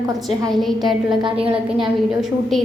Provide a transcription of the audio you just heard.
കുറച്ച് ഹൈലൈറ്റ് ആയിട്ടുള്ള കാര്യങ്ങളൊക്കെ ഞാൻ വീഡിയോ ഷൂട്ട്.